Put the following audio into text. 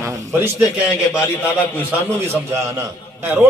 فرشتے کہیں گے، باری تعالیٰ، کوئی سانوں وی سمجھا نا۔